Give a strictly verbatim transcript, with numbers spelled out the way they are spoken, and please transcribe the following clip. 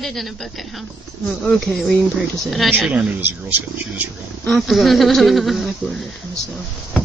It in a book at home. Oh, okay, we can practice it. She learned it as a Girl Scout. She just forgot. I forgot it too, but I've learned it myself.